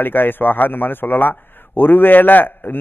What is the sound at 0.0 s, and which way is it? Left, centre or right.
A man's voice, left.